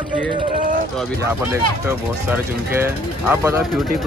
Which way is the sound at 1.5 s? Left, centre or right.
Centre.